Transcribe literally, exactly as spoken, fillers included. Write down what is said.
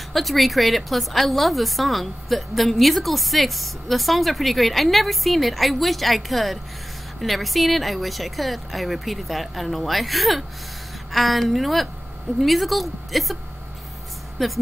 Let's recreate it. Plus, I love the song. The, the musical six, the songs are pretty great. I never seen it. I wish I could. I never seen it. I wish I could. I repeated that. I don't know why. And you know what? Musical, it's a, the